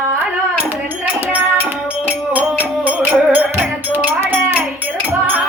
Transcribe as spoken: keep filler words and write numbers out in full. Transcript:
சென்றல்ல பணத்தோட இருப்பா.